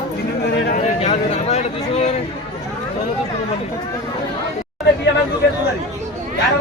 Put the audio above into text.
బియ్యం దూకేస్తున్నది.